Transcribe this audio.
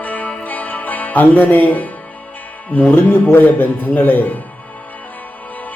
അങ്ങനെ മുറിഞ്ഞുപോയ ബന്ധങ്ങളെ.